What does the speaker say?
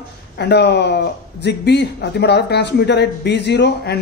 and Zigbee nothing but RF transmitter at B0 and